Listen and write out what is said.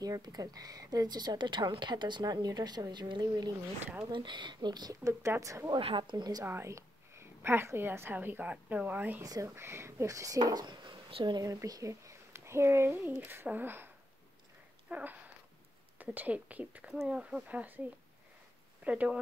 Here because there's this other tomcat that's not neutered, so he's really, really mean to Alvin. And he, look, that's what happened to his eye. Practically, that's how he got no eye. So we have to see. So we're going to be here. Here, if oh, the tape keeps coming off of Passy, but I don't want.